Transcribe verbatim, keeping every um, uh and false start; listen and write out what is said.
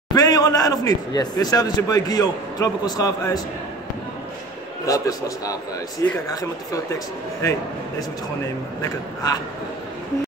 Ben je online of niet? Yes. Jezelf is je boy Gio, Tropical Schaafijs. Dat is van Schaafijs. Zie je, kijk, hij geeft me te veel tekst. Hey, deze moet je gewoon nemen. Lekker. Ah.